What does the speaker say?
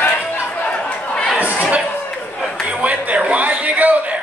You went there. Why'd you go there?